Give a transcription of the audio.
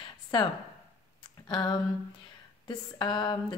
So, the